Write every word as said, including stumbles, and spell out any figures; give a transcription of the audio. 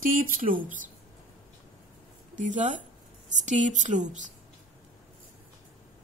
Steep slopes. These are steep slopes.